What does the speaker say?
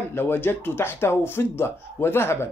لوجدت تحته فضة وذهبا.